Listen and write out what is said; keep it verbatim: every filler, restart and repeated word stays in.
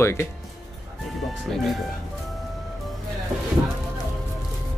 එකේ. මේක.